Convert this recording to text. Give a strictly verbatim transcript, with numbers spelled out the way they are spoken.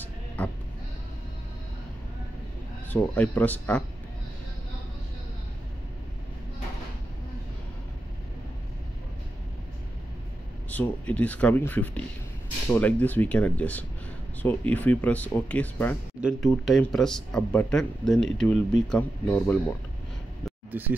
Up. So I press up. So it is coming fifty. So like this we can adjust. So if we press OK span, then two time press up button, then it will become normal mode. This is